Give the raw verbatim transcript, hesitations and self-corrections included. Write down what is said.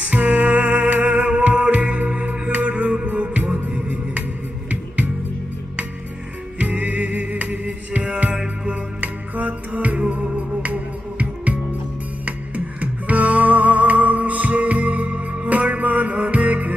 세월이 흐르고 보니 이제 알 것 같아요. 당신이 얼마나 내게.